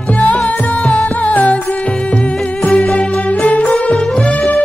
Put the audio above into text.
Tiada lagi.